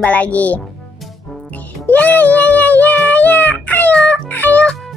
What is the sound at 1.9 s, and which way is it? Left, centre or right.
Music, left.